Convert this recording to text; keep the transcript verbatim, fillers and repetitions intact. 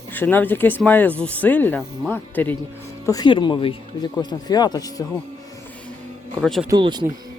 Ще навіть якесь має зусилля, матері. То фірмовий, від якогось там фіата чи цього. Коротше, втулочний.